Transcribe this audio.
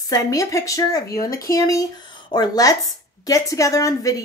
Send me a picture of you and the cami, or let's get together on video.